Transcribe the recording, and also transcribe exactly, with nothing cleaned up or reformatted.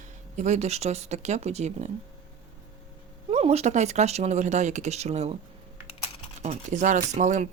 І вийде щось таке подібне. Ну, може, так навіть краще воно виглядає, як якесь чорнило. От, і зараз малим.